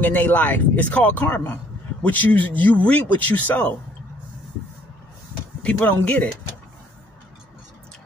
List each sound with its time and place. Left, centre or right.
0.0 s speech: left
5.6 s speech: centre